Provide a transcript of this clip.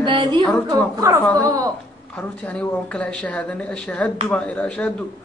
Baadiyaha Caruurtii waan ku rafaaday. Caruurtii aniga waan kala ashahaadanay, ashahadu baan ira ashahadu.